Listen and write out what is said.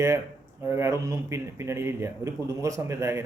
വേറൊന്നും പിന്നണിയിലില്ല. ഒരു പുതുമുഖ സംവിധായകൻ.